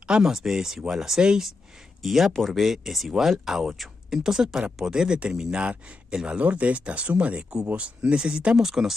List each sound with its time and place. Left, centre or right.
0.1 s speech: centre
6.4 s speech: right
8.5 s speech: centre